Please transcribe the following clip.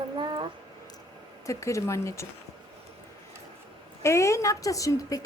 Takarım anneciğim. Ne yapacağız şimdi peki?